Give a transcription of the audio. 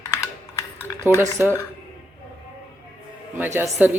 थोडंसं माझ्या सर्व.